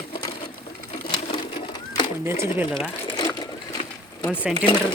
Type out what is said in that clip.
1 ಇಂಚದ ಬಿಲ್ಲದ, 1 centimetre.